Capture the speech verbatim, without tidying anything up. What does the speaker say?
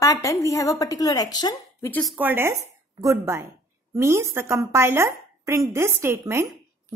Pattern, we have a particular action which is called as goodbye. Means the compiler print this statement.